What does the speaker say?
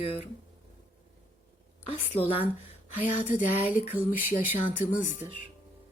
Diyorum. Asıl olan hayatı değerli kılmış yaşantımızdır.